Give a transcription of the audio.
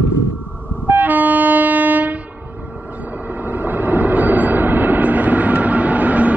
(no speech)